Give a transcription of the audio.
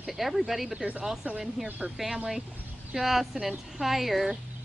To everybody, but there's also in here for family, just an entire